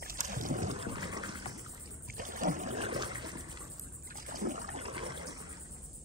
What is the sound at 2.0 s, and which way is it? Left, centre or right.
Trickle, right.